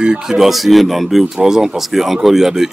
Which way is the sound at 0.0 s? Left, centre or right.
Centre.